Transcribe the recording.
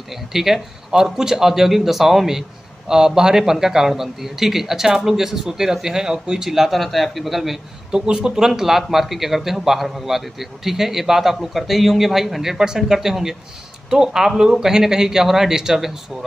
हैं, ठीक है। और कुछ औद्योगिक दशाओं में बहरेपन का कारण बनती है, ठीक है। अच्छा, आप लोग जैसे सोते रहते हैं और कोई चिल्लाता रहता है आपके बगल में, तो उसको तुरंत लात मार के क्या करते हो, बाहर भगवा देते हो, ठीक है। ये बात आप लोग करते ही होंगे भाई, 100% करते होंगे। तो आप लोगों को कहीं ना कहीं क्या हो रहा है, डिस्टर्बेंस हो रहा।